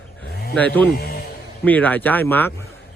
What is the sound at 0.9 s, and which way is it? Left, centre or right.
Speech, left.